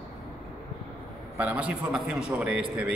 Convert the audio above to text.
Para más información sobre este vehículo,